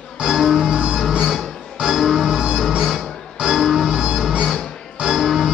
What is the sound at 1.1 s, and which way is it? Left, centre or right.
Music, right.